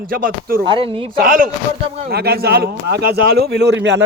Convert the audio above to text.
మంచిగా బతుకుతురు. అరే నీ చాలు, నాకా చాలు, నాకా చాలు. విలువరి మీ అన్న.